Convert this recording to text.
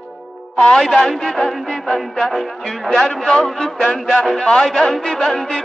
Ay bendi bendi bende, güllerim kaldı sende. Ay bendi bendi.